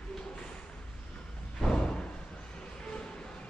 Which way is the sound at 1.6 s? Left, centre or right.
Left.